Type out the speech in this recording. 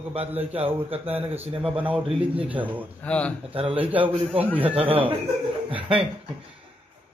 के बाद लड़का हो, कितना है के सिनेमा बनावल रिलीज नहीं हो। हाँ। तारा लड़का हो गेली कम बुझा तारा।